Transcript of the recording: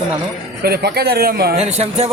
కొద్దిగా పక్క జరుగుదమ్మా. నేను శంషాబాద్.